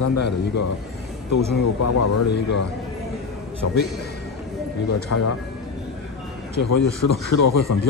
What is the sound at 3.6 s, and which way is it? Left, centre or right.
Speech, left.